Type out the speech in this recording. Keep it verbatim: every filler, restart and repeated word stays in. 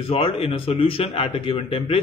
Dissolved in a solution at a given temperature.